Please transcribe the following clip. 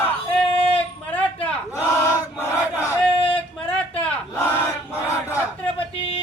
एक मराठा, लाख मराठा, एक मराठा, लाख मराठा. छत्रपती.